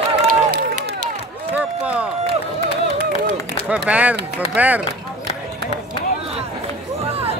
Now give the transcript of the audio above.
Super! Für Bern, für Bern!